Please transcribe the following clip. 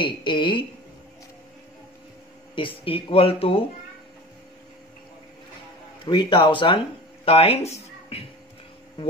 A is equal to 3,000 times.